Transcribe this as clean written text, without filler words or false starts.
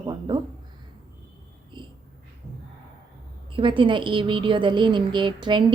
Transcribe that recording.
ತಗೊಂಡು ಇವತ್ತಿನ ಈ ವಿಡಿಯೋದಲ್ಲಿ ನಿಮಗೆ ಟ್ರೆಂಡಿ.